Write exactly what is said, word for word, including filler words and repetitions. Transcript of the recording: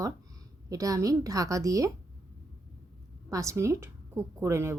এটা আমি ঢাকা দিয়ে পাঁচ মিনিট কুক করে নেব।